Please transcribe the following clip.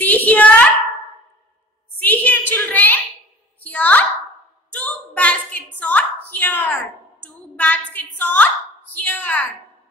See here. See here, children. Here, two baskets are here. Two baskets are here.